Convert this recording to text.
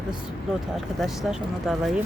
Sütlü ot arkadaşlar. Onu da alayım.